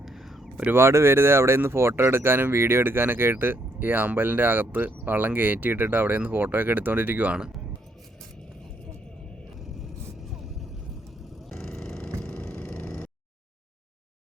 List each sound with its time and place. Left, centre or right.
0.0 s a sound: centre
0.7 s speech: right
11.4 s vehicle: centre